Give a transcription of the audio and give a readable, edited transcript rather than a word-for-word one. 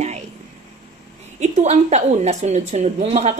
Ito ang taon na sunod-sunod mong makaka